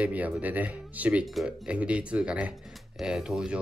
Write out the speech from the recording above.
レミアムでね、シビック FD2 がね、登場。